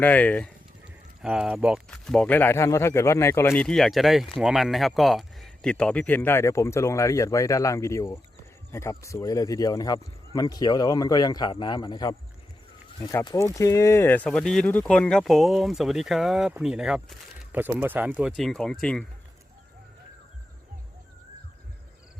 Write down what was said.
ได้ บอกหลาย ๆ ท่านว่าถ้าเกิดว่าในกรณีที่อยากจะได้หัวมันนะครับ ก็ติดต่อพี่เพนได้เดี๋ยวผมจะลงรายละเอียดไว้ด้านล่างวิดีโอ นะครับ สวยเลยทีเดียวนะครับ มันเขียวแต่ว่ามันก็ยังขาดน้ำอะนะครับ โอเค สวัสดีทุกๆคนครับผม สวัสดีครับนี่นะครับ ผสมผสานตัวจริงของจริง